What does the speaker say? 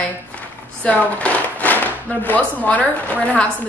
So I'm gonna boil some water. We're gonna have some of